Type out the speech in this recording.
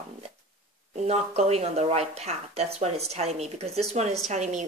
not going on the right path. That's what it's telling me, because this one is telling me